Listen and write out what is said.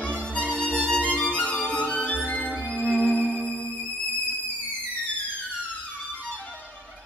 (no speech)